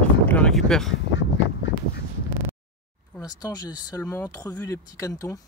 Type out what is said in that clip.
Il faut que je la récupère. Pour l'instant, j'ai seulement entrevu les petits canetons.